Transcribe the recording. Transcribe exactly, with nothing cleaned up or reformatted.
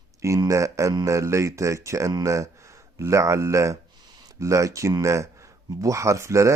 İnne, enne, leyte, keenne, lealle, lakinne bu harflere.